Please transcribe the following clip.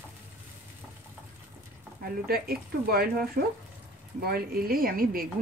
আলুটা একটু বয়েল হোক, বয়েল এলেই আমি বেগুন।